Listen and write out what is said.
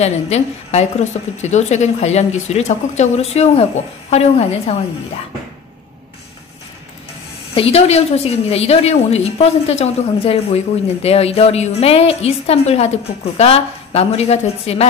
하는 등 마이크로소프트도 최근 관련 기술을 적극적으로 수용하고 활용하는 상황입니다. 자, 이더리움 소식입니다. 이더리움 오늘 2% 정도 강세를 보이고 있는데요. 이더리움의 이스탄불 하드포크가 마무리가 됐지만